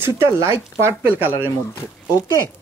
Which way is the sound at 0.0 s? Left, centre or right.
Right.